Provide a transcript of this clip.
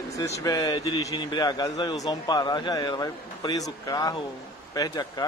Se você estiver dirigindo embriagado, aí os homens parar, já era. Vai preso o carro, perde a carta.